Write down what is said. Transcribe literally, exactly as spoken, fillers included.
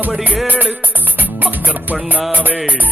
கேளு மக்கர் பண்ணாதே.